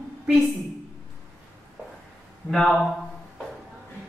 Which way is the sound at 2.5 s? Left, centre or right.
Centre.